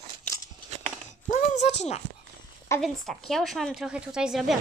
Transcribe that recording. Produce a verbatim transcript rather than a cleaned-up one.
No więc zaczynajmy. A więc tak, ja już mam trochę tutaj zrobione.